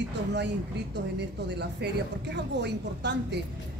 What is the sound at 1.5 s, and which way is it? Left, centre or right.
A woman's voice, right.